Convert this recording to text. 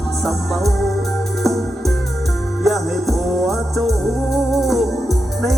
สำเมา อย่าให้ผัวเจ้าฮู้ใน